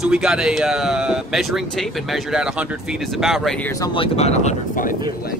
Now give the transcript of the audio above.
So we got a measuring tape and measured out 100 feet is about right here. So I'm like about 105 feet away.